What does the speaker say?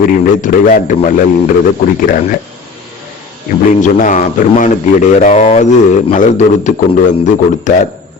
துறைகாட்டு மல்லல்ன்றதை குறிக்கிறாங்க. எப்படின்னு சொன்னால், பெருமானுக்கு இடையறாது மலர் தொடுத்து கொண்டு வந்து கொடுத்தார்.